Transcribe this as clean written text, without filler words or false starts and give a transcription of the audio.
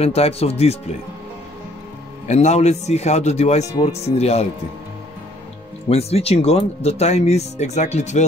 Types of display. And now let's see how the device works in reality. When switching on, the time is exactly 12.